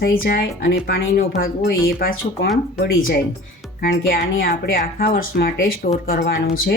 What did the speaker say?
થઈ જાય અને પાણીનો ભાગ હોય એ પાછો પણ વળી જાય, કારણ કે આને આપણે આખા વર્ષ માટે સ્ટોર કરવાનું છે.